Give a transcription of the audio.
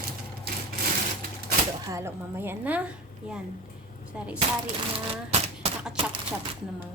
Halo-halo mamaya na. Yan. Sari-sari na naka-chop-chop na mga.